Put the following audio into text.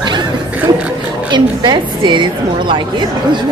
Invested is more like it.